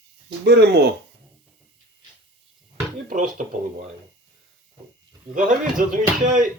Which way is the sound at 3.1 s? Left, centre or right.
Right.